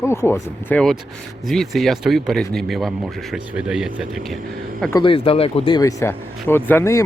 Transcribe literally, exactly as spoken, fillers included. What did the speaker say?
Колхозом. Це от звідси я стою перед ним, і вам може щось видається таке. А коли здалеку дивишся, от за ним.